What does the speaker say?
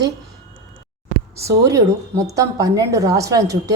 సూర్యుడు మొత్తం 12 రాశులను చుట్టి.